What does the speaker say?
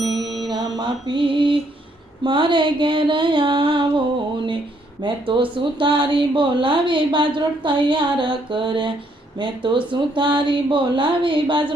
ને, રામા પીર મારે ઘેર આવો ને. મેં તો સુતારી બોલાવી, બાજરો તૈયાર કરે. મેં તો સુતારી બોલાવી, બાજરો.